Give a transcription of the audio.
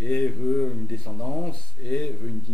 Et veut une descendance, et veut une